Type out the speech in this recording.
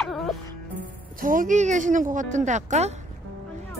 저기 계시는 것 같은데 아까?